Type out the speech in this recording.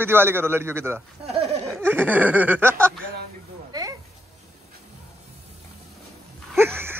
दिवाली करो लड़कियों की तरह।